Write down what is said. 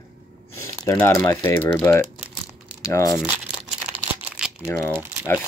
They're not in my favor, but, you know,